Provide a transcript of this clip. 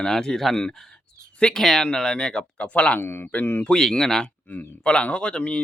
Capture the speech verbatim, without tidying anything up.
นะที่ท่าน shake hand อะไรเนี่ยกับกับฝรั่งเป็นผู้หญิงอะนะอืมฝรั่งเขาก็จะมี